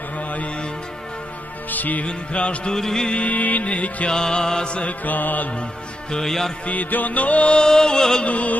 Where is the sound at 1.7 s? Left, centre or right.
Left.